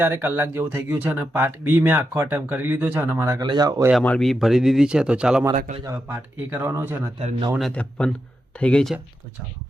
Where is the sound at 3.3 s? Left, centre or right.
Right.